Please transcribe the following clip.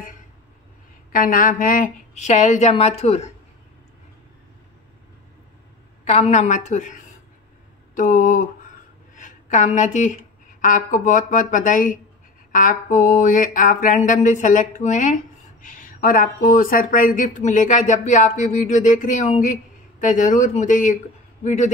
का नाम है शैलजा माथुर, कामना माथुर। तो कामना जी, आपको बहुत बहुत बधाई। आपको ये आप रैंडमली सेलेक्ट हुए हैं और आपको सरप्राइज गिफ्ट मिलेगा। जब भी आप ये वीडियो देख रही होंगी तो ज़रूर मुझे ये वीडियो।